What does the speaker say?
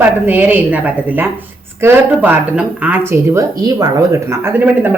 Part നേരെ ഇരുന്നാൽ പറ്റത്തില്ല. സ്കേർട്ട് പാർട്ടിനും ആ ചെരിവ്, ഈ വളവ് കിട്ടണം. അതിനുവേണ്ടി നമ്മൾ